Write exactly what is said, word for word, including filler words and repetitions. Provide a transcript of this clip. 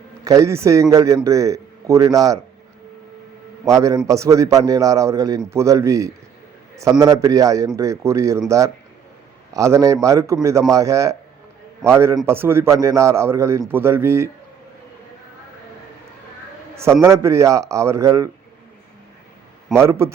கைது செய்யுங்கள் என்று கூறினார் மாவீரன் பசுபதி பாண்டியனார் அவர்களின் புதல்வி சந்தனப்பிரியா என்று கூறியிருந்தார். அதனை மறுக்கும் விதமாக மாவீரன் பசுபதி பாண்டியனார் அவர்களின் புதல்வி சந்தனப்பிரியா அவர்கள் மறுப்பு.